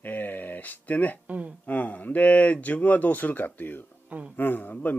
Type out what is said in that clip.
知ってね。うん。で、自分はどうするかっていう。うん。やっぱり。